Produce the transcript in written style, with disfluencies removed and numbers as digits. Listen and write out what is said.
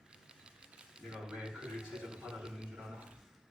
내가 왜 그를 제자로 받아줬는 줄 아나?